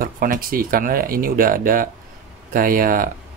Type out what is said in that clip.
Terkoneksi karena ini udah ada kayak.